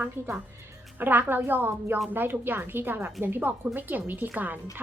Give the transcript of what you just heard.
างที่จะ รักแล้วยอมยอมได้ทุกอย่างที่จะแบบอย่างที่บอกคุณไม่เกี่ยงวิธีการถ้า